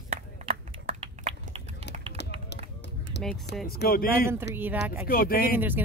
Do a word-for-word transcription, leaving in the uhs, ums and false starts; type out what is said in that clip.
Makes it Let's go, D. eleven three E V A C. I Let's go, Dane. keep forgetting there's gonna